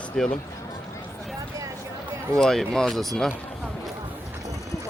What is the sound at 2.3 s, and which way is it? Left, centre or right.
Speech, centre.